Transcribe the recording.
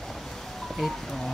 Ito.